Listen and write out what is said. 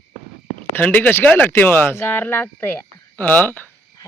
थंडी कशी काय लागते मग आज? गार लागतंय. हा.